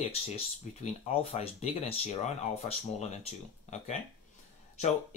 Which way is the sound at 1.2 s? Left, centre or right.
Centre.